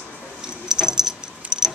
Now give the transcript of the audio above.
(no speech)